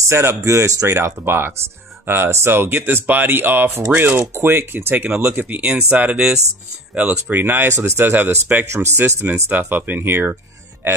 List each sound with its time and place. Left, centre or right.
0.0 s speech: right
0.9 s speech: right
7.2 s speech: right
8.0 s speech: right
8.7 s speech: right
9.5 s speech: right